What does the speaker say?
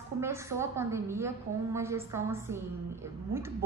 Começou a pandemia com uma gestão assim muito boa.